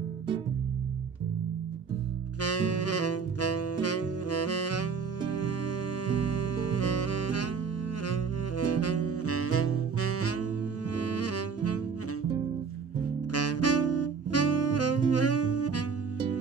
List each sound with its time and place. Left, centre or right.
2.4 s music: left
13.3 s saxophone: left